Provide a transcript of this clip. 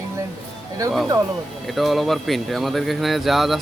এটাও কিন্তু all over. এটা all over print. আমাদের এখানে যা যা।